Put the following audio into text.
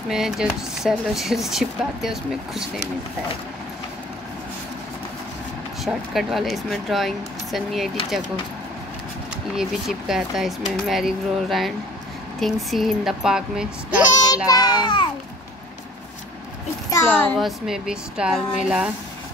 में जो सेलो चिपकाते हैं उसमें कुछ नहीं मिलता है। शॉर्टकट वाले इसमें ड्राइंग सन्नी टीचर को ये भी चिपकाया था। इसमें merry go round thing see in the park में स्टार मिला, फ्लावर्स में भी स्टार मिला।